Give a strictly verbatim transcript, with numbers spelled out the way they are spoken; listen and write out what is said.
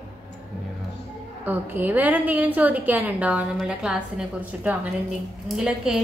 Okay, വേറെ എന്തെങ്കിലും ചോദിക്കാനുണ്ടോ നമ്മളുടെ ക്ലാസ്സിനെ കുറിച്ചിട്ടോ അങ്ങനെ എന്തെങ്കിലുമൊക്കെ?